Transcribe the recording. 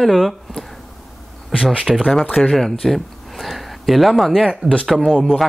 Là, genre, j'étais vraiment très jeune, tu sais. Et là, à un moment donné, de ce qu'on me.